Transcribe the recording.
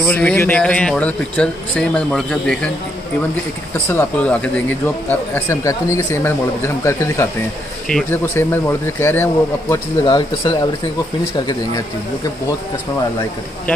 Video देख रहे हैं। Model picture, same as model picture देख रहे हैं, इवन के एक एक टसल आपको लगा के देंगे। जो आप ऐसे हम कहते नहीं कि same as model picture, हम करके दिखाते हैं। जो चीज़ आपको same as model picture कह रहे हैं वो आपको हर चीज़ लगा के टसल एवरीथिंग को फिनिश करके देंगे हर चीज़, जो कि बहुत कस्टमर हमारा लाइक करते हैं।